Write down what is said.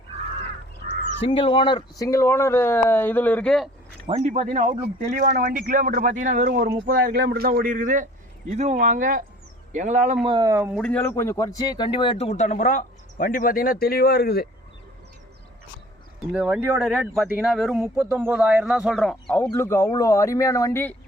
Single owner இதில் இருக்குது. வண்டி பார்த்தீங்கன்னா அவுட்லுக் தெளிவான வண்டி. கிலோமீட்டர் பார்த்தீங்கன்னா வெறும் ஒரு 30,000 கிலோமீட்டர் தான் ஓடி இருக்குது. இதுவும் வாங்க, எங்களால் முடிஞ்ச அளவுக்கு கொஞ்சம் குறைச்சி கண்டிப்பாக எடுத்து கொடுத்து அனுப்புகிறோம். வண்டி பார்த்தீங்கன்னா தெளிவாக இருக்குது. இந்த வண்டியோட ரேட் பார்த்தீங்கன்னா வெறும் 39,000 தான் சொல்கிறோம். அவுட்லுக் அவ்வளோ அருமையான வண்டி.